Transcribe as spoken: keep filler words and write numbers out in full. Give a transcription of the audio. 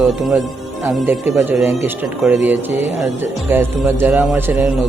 তো তোমরা আমি দেখতে পাচ্ছ র্যাঙ্ক স্টার্ট করে দিয়েছি। আর গাইস, তোমরা যারা আমার চ্যানেলে।